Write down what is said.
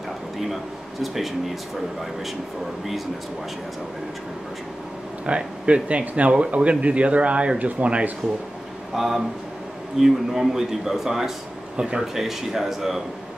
Papilledema. So this patient needs further evaluation for a reason as to why she has elevated intracranial pressure. All right, good, thanks. Now, are we going to do the other eye or just one eye is cool? You would normally do both eyes. In her case, she has a